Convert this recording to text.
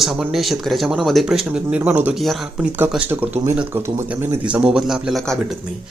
सामान्य शेतकऱ्याच्या मनामध्ये एक प्रश्न निर्माण होतो की यार, आपण इतका कष्ट करतो, मेहनत करतो, मग त्या मेहनतीचा मोबदला आपल्याला का भेटत नाही?